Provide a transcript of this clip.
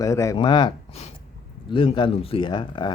ร้ายแรงมาก เรื่องการสูญเสีย